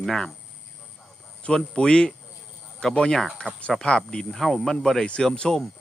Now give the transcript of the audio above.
น้ำ ส่วนปุ๋ยก็บ่ยากครับ สภาพดินเฮามันบ่ได้เสื่อมโทรม